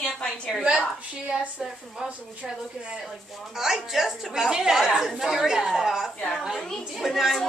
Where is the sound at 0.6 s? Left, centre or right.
Centre.